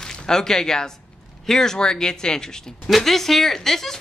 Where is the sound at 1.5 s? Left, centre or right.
Centre.